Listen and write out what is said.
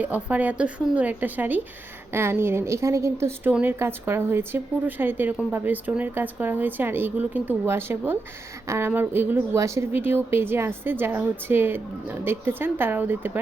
অফারে এত সুন্দর একটা শাড়ি নিয়ে নেন। এখানে কিন্তু স্টোনের কাজ করা হয়েছে, পুরো শাড়িতে এরকমভাবে স্টোনের কাজ করা হয়েছে। আর এগুলো কিন্তু ওয়াশেবল। আর আমার এগুলোর ওয়াশের ভিডিও পেজে আছে, যারা হচ্ছে দেখতে চান তারাও দেখতে পারেন।